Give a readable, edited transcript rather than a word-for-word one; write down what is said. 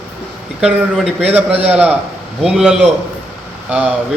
ఇక్కడ ఉన్నటువంటి పేద ప్రజల భూములలో.